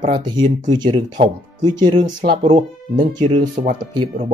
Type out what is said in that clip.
ប្រើទាហានគឺជារឿងធំ គឺជារឿងស្លាប់រស់ និងជារឿងសុវត្ថិភាពរបស់។